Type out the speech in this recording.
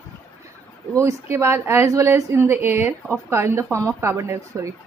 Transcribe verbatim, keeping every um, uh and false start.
वो इसके बाद as well as in the air of in the form of carbon dioxide.